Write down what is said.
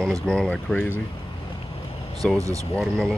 One is growing like crazy. So is this watermelon.